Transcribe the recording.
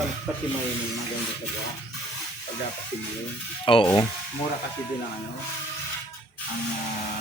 Pasimayon ay maganda sa buha. Pag pasimayon. Oo. Mura kasi doon ang ano, ang.